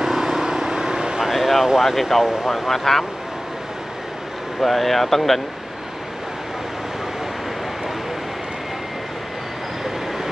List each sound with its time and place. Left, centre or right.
0.0 s vehicle: centre
1.2 s vehicle: centre
1.8 s speech: centre
2.7 s speech: centre
4.6 s speech: centre